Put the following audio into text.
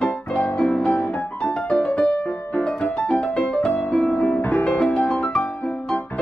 (no speech)